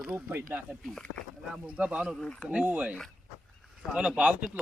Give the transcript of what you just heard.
રોપ ભાઈ નાખે તું. એટલે આ મોંઘા ભાવનો રોગ છે નહીં? ઓય, કોનો ભાવ કેટલો?